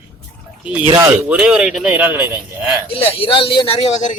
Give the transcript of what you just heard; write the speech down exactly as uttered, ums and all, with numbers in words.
இறால் ஒரே ஒரு ஐட்டம் தான் இறால் கிடைக்குதா இங்க? இல்ல, இறால்லயே நிறைய வகை இருக்கு.